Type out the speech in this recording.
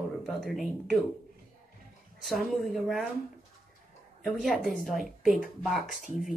Older brother named Duke. So I'm moving around, and we had this like big box TV.